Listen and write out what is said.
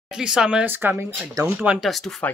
At least summer is coming. I don't want us to fight.